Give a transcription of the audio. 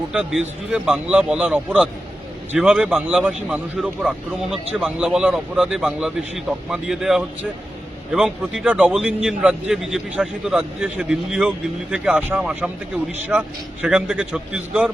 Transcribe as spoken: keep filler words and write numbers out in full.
গোটা দেশ জুড়ে বাংলা বলার অপরাধে যেভাবে বাংলাভাষী মানুষের ওপর আক্রমণ হচ্ছে, বাংলা বলার অপরাধে বাংলাদেশি তকমা দিয়ে দেওয়া হচ্ছে এবং প্রতিটা ডবল ইঞ্জিন রাজ্যে, বিজেপি শাসিত রাজ্যে, সে দিল্লি হোক, দিল্লি থেকে আসাম, আসাম থেকে উড়িষ্যা, সেখান থেকে ছত্তিশগড়।